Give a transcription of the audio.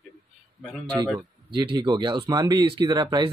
ठीक हो जी, ठीक हो गया। उस्मान भी इसकी ज़रा प्राइस।